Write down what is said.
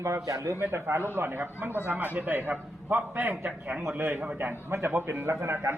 บ่ครับอาจารย์หรือแม้แต่ฝาลมร้อนเนี่ยครับมันก็สามารถเฮ็ดได้ครับเพราะแป้งจะแข็งหมดเลยครับอาจารย์มันจะบ่เป็นลักษณะการ